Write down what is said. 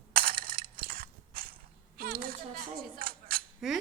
Onu çağırsaydı. Hı?